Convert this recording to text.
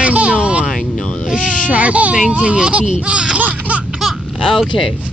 I know. Those sharp things in your teeth. Okay.